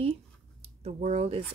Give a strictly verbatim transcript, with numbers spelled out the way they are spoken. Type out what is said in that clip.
The world is